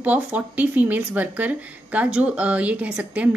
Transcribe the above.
Of 40 females worker का जो ये कह सकते हैं।